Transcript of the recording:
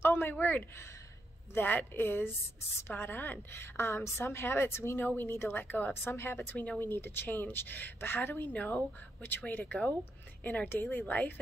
Oh my word, that is spot on. Some habits we know we need to let go of. Some habits we know we need to change. But how do we know which way to go in our daily life?